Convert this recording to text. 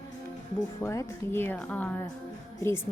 Буфет, є різні.